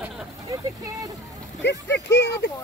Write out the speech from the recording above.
Just a kid. Just a kid.